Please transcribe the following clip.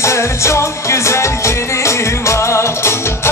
Çok güzel gelin var.